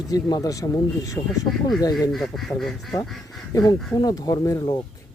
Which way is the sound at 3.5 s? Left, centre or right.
Left.